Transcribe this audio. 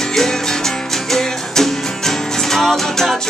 Yeah. It's all about.